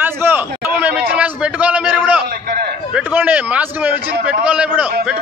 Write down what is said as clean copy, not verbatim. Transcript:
Mask మేము ఇచ్చిన mask పెట్టుకోవాలి మీరు ఇప్పుడు. పెట్టుకోండి మాస్క్, మేము ఇచ్చింది పెట్టుకోవాలి ఇప్పుడు.